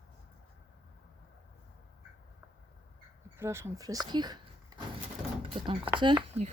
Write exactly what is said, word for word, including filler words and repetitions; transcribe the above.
Zapraszam wszystkich, kto tam chce, niech